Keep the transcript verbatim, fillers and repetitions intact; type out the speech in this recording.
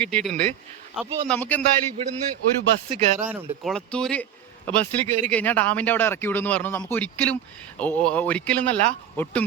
കിട്ടിയിട്ടുണ്ട്. അപ്പോൾ നമുക്കെന്തായാലും ഇവിടുന്ന് ഒരു ബസ് കയറാനുണ്ട്. കൊളത്തൂര് ബസ്സിൽ കയറി കഴിഞ്ഞാൽ ഡാമിന്റെ അവിടെ ഇറക്കി വിടുമെന്ന് പറഞ്ഞു. നമുക്ക് ഒരിക്കലും ഒ- ഒ- ഒരിക്കലും എന്നല്ല, ഒട്ടും.